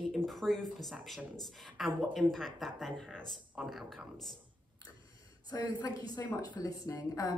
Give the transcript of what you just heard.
Improve perceptions and what impact that then has on outcomes. So thank you so much for listening.